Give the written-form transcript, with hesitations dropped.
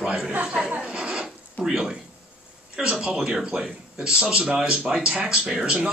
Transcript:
Private airplane. Really? Here's a public airplane that's subsidized by taxpayers and not